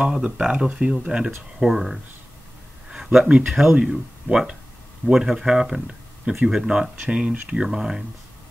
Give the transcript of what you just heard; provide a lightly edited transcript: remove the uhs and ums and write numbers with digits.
The battlefield and its horrors. Let me tell you what would have happened if you had not changed your minds.